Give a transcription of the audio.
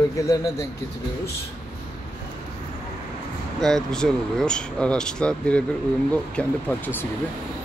Bölgelerine denk getiriyoruz. Gayet güzel oluyor. Araçla birebir uyumlu, kendi parçası gibi.